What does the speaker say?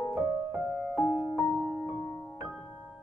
(no speech)